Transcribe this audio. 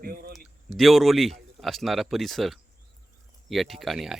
देवरोली असणारा परिसर या ठिकाणी आहे.